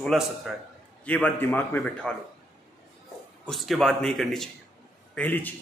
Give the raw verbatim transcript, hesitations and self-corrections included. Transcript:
सोलह सत्रह है। ये बात दिमाग में बैठा लो, उसके बाद नहीं करनी चाहिए, पहली चीज़।